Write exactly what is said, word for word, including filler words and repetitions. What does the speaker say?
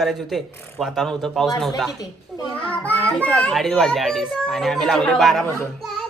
करायचे होते, वातावरण होतं, पाऊस नव्हता. किती? अडीच वाजले, अडीच, आणि आम्ही लागले बारापासून.